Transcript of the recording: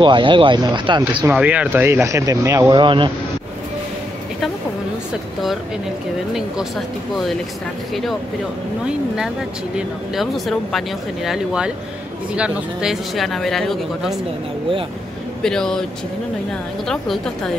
Algo hay, no, bastante, es uno abierto ahí, la gente media huevona. Estamos como en un sector en el que venden cosas tipo del extranjero, pero no hay nada chileno. Le vamos a hacer un paneo general igual y díganos ustedes si llegan a ver algo que conocen. Pero chileno no hay nada. Encontramos productos hasta de